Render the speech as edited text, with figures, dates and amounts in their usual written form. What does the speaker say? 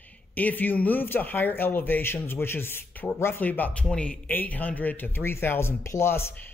If you move to higher elevations, which is roughly about 2,800 to 3,000 plus,